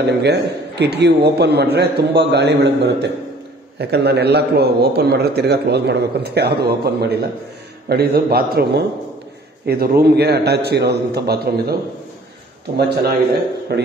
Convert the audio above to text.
ನಿಮಗೆ ಕಿಟಕಿ ಓಪನ್ ಮಾಡಿದ್ರೆ ತುಂಬ ಗಾಳಿ ಬೆಳಕು ಬರುತ್ತೆ. ಯಾಕಂದ್ರೆ ನಾನು ಎಲ್ಲ ಓಪನ್ ಮಾಡಿದ್ರೆ ತಿರ್ಗಾ ಕ್ಲೋಸ್ ಮಾಡಬೇಕು ಅಂತ ಯಾವುದು ಓಪನ್ ಮಾಡಿಲ್ಲ. ನೋಡಿ, ಇದು ಬಾತ್ರೂಮು. ಇದು ರೂಮ್ಗೆ ಅಟ್ಯಾಚ್ ಇರೋದಂಥ ಬಾತ್ರೂಮ್. ಇದು ತುಂಬ ಚೆನ್ನಾಗಿದೆ ನೋಡಿ.